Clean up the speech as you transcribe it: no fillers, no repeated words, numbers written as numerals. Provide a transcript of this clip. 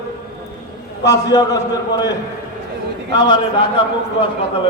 5ই আগস্টের পরে আমার ঢাকা পঙ্গু হাসপাতালে।